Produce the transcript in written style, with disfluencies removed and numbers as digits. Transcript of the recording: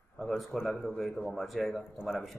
अगर उसको लग गई तो वो मर जाएगा, तो हमारा मिशन।